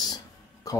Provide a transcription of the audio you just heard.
Call.